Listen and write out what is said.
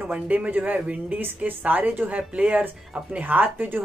one day में जो है विंडीज के सारे जो है प्लेयर्स अपने हाथ पे जो